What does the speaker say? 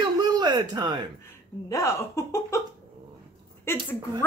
A little at a time. No. It's gross.